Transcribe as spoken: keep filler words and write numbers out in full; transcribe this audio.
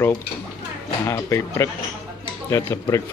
អាហារពេលព្រឹក That's a breakfast.